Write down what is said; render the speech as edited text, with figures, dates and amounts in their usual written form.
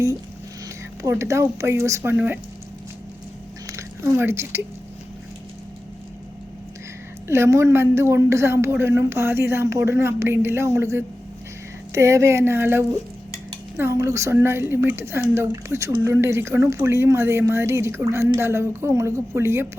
போட்டு தான் உப்பை யூஸ் பண்ணுவேன். வடிச்சிட்டு லெமன் வந்து ஒன்று தான் போடணும், பாதி தான் போடணும் அப்படின்ட்டு இல்லை. உங்களுக்கு தேவையான அளவு நான் உங்களுக்கு சொன்ன லிமிட்டு தான். அந்த உப்பு சுள்ளுண்டு இருக்கணும், புளியும் அதே மாதிரி இருக்கணும். அந்த அளவுக்கு உங்களுக்கு புளியை.